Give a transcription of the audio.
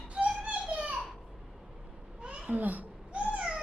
আল্লাহ।